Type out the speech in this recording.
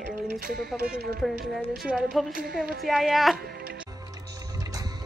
Early newspaper publishers were printers and editors who added publishing to pamphlets. Yeah.